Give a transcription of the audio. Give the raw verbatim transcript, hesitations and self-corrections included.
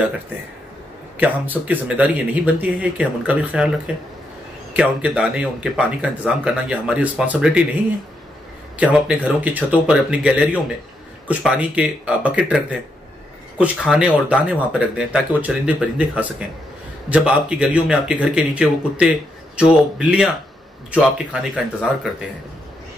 करते हैं। क्या हम सबकी जिम्मेदारी ये नहीं बनती है कि हम उनका भी ख्याल रखें? क्या उनके दाने, उनके पानी का इंतजाम करना ये हमारी रिस्पॉन्सिबिलिटी नहीं है? क्या हम अपने घरों की छतों पर, अपनी गैलरियों में कुछ पानी के बकेट रख दें, कुछ खाने और दाने वहां पर रख दें ताकि वो चरिंदे परिंदे खा सकें? जब आपकी गलियों में, आपके घर के नीचे वो कुत्ते, जो बिल्लियां जो आपके खाने का इंतजार करते हैं।